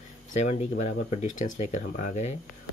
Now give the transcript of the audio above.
7d के बराबर पर डिस्टेंस लेकर हम आ गए।